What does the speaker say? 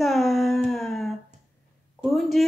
Kunjila.